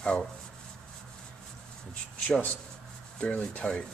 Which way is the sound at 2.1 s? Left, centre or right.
Left.